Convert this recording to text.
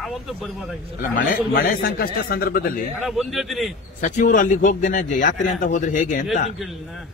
ನಾವಂತೂ ಬರ್ಬೋದಾಗಿತ್ತು. ಅಲ್ಲ, ಮಳೆ ಸಂಕಷ್ಟ ಸಂದರ್ಭದಲ್ಲಿ ಅಣ್ಣ, ಒಂದ್ ಹೇಳ್ತೀನಿ, ಸಚಿವರು ಅಲ್ಲಿಗೆ ಹೋಗ್ದೇನೆ ಯಾತ್ರೆ ಅಂತ ಹೋದ್ರೆ ಹೇಗೆ ಅಂತ. ಹೇಳ್ತೀನಿ ಕೇಳಿಲ್ಲ.